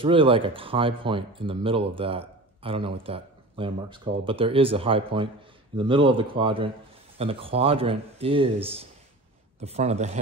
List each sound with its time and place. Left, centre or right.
0.0 s speech: centre